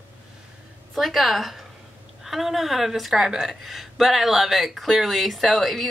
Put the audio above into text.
It's like a, I don't know how to describe it, but I love it, clearly. So if you